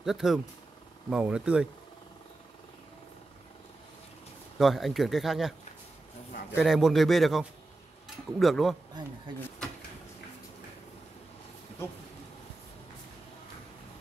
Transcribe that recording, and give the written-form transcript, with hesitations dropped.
Rất thơm, màu nó tươi. Rồi anh chuyển cây khác nhá. Cây này một người bê được không? Cũng được đúng không?